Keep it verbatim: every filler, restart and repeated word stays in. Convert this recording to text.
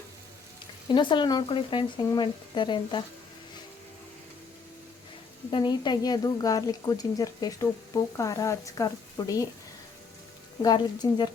ಇನ್ನೊಂದು ಸಲ ನೋಡ್ಕೊಳ್ಳಿ ಫ್ರೆಂಡ್ಸ್, ಹೆಂಗೆ ಮಾಡ್ತಿದ್ದಾರೆ ಅಂತ. ಈಗ ನೀಟಾಗಿ ಅದು garlic, ginger paste, ಉಪ್ಪು, ಖಾರ, ಅಚ್ಚ ಖಾರದ ಪುಡಿ, ಗಾರ್ಲಿಕ್ ಜಿಂಜರ್.